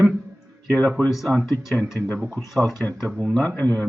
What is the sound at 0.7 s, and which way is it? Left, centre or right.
Speech, centre.